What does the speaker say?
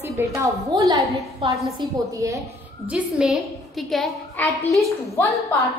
बेटा वो liability partnership होती है जिसमें, ठीक है, at least one.